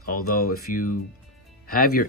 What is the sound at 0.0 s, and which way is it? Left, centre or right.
Speech, left.